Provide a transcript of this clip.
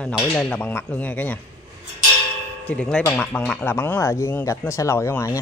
Nổi lên là bằng mặt luôn nha cả nhà, chứ đừng lấy bằng mặt, bằng mặt là bắn là viên gạch nó sẽ lòi ra ngoài nha.